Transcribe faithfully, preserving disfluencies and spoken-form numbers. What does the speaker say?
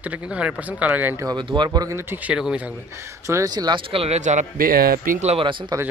এটা কিন্তু hundred percent colour guarantee হবে, ধোয়ার পরও কিন্তু ঠিক সেরকমই থাকবে। চলে যাচ্ছি লাস্ট কালারে, যারা পিঙ্ক লাভার আছেন তাদের।